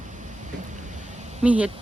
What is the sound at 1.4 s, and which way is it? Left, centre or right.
Speech, centre.